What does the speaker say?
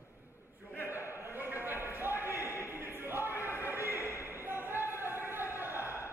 Все, только так. Ноги! Ноги разверни!